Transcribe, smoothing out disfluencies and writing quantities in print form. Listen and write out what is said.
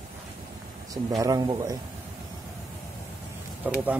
Sembarang pokoknya. Terutama.